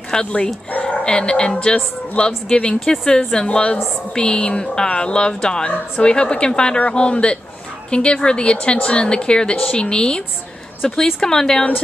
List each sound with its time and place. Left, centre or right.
0.1 s a woman's voice: left
2.8 s a woman's voice: centre
3.4 s a woman's voice: left